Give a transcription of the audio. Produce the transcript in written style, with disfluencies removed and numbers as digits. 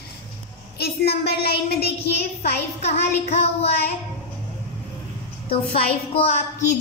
इस number line में देखिए 5 कहाँ लिखा हुआ है, तो 5 को आप